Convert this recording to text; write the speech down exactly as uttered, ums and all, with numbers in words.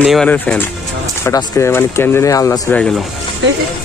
নেইমারের fan, but আজকে মানে কেন জানি আল নাসর হয়ে গেল।